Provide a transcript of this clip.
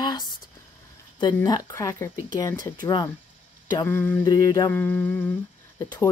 The Nutcracker began to drum. Dum dum. The toy.